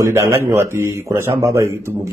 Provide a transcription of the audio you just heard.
Ulidanganywa ati kuna shamba hapa.